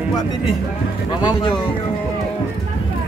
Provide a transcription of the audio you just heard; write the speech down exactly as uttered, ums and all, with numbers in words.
Buat ini. Mama punya.